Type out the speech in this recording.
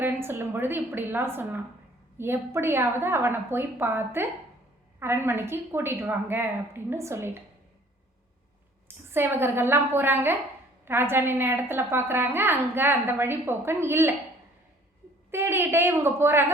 சொல்லும் பொழுது இப்படிலாம் சொன்னான். எப்படியாவது அவனை போய் பார்த்து அரண்மனைக்கு கூட்டிகிட்டு வாங்க அப்படின்னு சொல்லிட்டு சேவகர்கள்லாம் போகிறாங்க. ராஜா நின்ன இடத்துல பார்க்குறாங்க. அங்கே அந்த வழிபோக்கன் இல்லை. தேடிக்கிட்டே இவங்க போகிறாங்க.